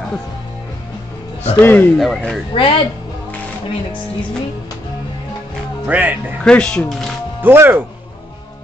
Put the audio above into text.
Steve. That would hurt. Red. I mean, excuse me? Red. Christian. Blue.